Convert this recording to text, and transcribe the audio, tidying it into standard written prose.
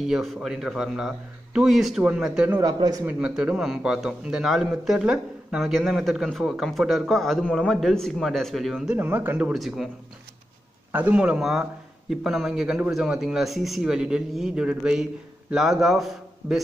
Def அப்படின்ற formula. 2:1 மெத்தட்னு ஒரு approximate மெத்தடும் நம்ம பார்த்தோம். இந்த நாலு மெத்தடில் நமக்கு எந்த மெத்தட் கம்ஃபர்ட்டாக இருக்கோ அது மூலமாக del sigma dash value வந்து நம்ம கண்டுபிடிச்சிக்குவோம். அது மூலமாக இப்போ நம்ம இங்கே கண்டுபிடிச்சோம் பார்த்தீங்களா, CC value del E divided by log of base.